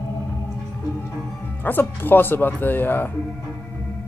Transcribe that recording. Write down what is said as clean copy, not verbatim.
That's a plus about the.